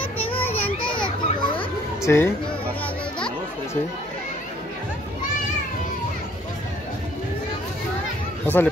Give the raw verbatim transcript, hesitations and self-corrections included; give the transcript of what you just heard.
Tengo dientes de tiburón. Sí. Sí. Pásale.